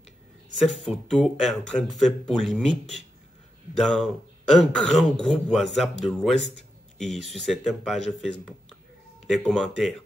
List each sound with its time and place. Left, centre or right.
0.7 s speech: centre